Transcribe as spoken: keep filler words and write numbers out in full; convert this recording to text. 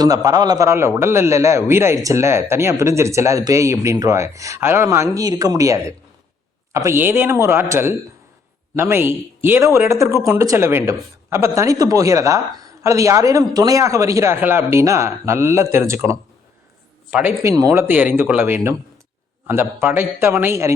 இருந்தா பரவாயில்ல பரவாயில்ல, உடல் இல்லைல்ல, உயிராயிருச்சுல்ல, தனியாக பிரிஞ்சிருச்சுல்ல, அது பேய் அப்படின்றவாங்க. அதனால் நம்ம அங்கேயும் இருக்க முடியாது. அப்போ ஏதேனும் ஒரு ஆற்றல் நம்மை ஏதோ ஒரு இடத்திற்கு கொண்டு செல்ல வேண்டும். அப்போ தனித்து போகிறதா அல்லது யாரேனும் துணையாக வருகிறார்களா அப்படின்னா நல்லா தெரிஞ்சுக்கணும். படைப்பின் மூலத்தை அறிந்து கொள்ள வேண்டும். அந்த படைத்தவனை அறிந்து.